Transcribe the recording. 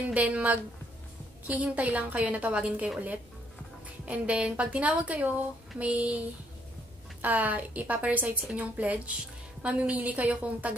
And then, maghihintay lang kayo na tawagin kayo ulit. And then, pag tinawag kayo, may ipaparecite sa inyong pledge. Mamimili kayo kung